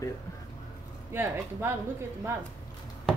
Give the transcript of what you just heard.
Yeah, at the bottom. Look at the bottom.